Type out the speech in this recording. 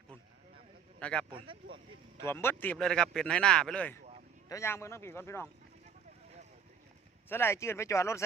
พุ่น นะครับพุ่น ท่วมเบิดตีบเลยนะครับ เป็นไฮ่นาไปเลย เดี๋ยวย่างเบิ่งทางพี้ก่อนพี่น้อง สไลด์จืดไปจอดรถ